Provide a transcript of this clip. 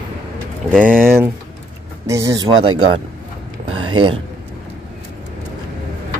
Then this is what I got here.